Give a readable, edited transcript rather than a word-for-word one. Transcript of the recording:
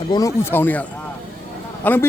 အကုန်လုံး ဦးဆောင်နေရတာ။ အားလုံး။